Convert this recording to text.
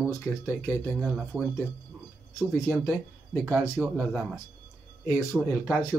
Que tengan la fuente suficiente de calcio las damas. El calcio.